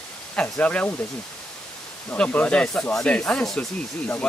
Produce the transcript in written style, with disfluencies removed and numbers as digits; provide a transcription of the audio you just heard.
Se l'avrei avuta, sì. No, dico adesso, adesso. Sì, adesso sì. Da